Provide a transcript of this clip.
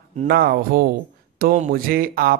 ना हो तो मुझे आप।